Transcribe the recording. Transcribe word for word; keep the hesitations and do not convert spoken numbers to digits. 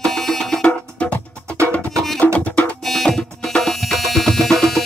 (no speech)